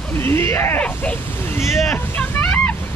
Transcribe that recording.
Yes! Yes! Come back!